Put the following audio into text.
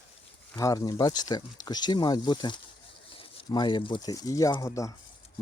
Гарні, бачите, кущі мають бути, має бути і ягода.